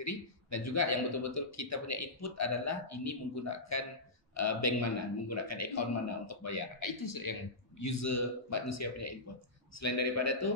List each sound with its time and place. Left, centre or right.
0.0 s speech: left